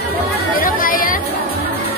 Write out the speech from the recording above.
Hindi na kaya.